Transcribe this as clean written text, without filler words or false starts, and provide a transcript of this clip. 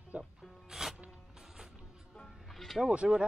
So we'll see what happens.